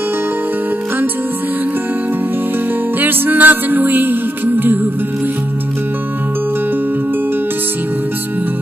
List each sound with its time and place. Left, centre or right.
3.0 s music: right